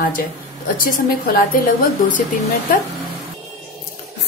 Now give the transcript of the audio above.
आ जाए। तो अच्छे से हमें खौलाते लगभग 2 से 3 मिनट तक।